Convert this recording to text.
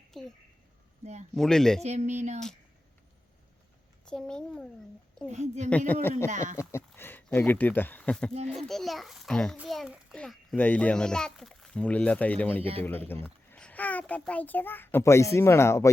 മുള്ളില്ലേ? ചെമ്മീനോ? ചെമ്മീൻ മുള്ളുണ്ട്. ചെമ്മീന് മുള്ളുണ്ടാ? കിട്ടിയിട്ടാ. ഇതില്ല, ഐഡിയാണ്. ഇത് അയിലയാണല്ലേ? മുള്ളില്ലാത്ത അയില മണിക്കിട്ട് ഇവിടെ എടുക്കുന്നത്. ആ, പൈസ. പൈസയും വേണോ?